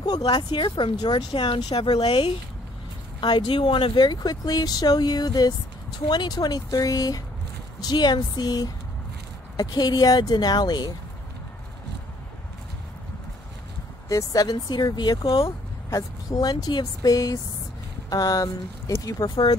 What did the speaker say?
Nicole Glass here from Georgetown Chevrolet. I do want to very quickly show you this 2023 GMC Acadia Denali. This 7-seater vehicle has plenty of space. If you prefer